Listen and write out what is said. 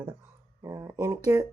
എനിക്ക്.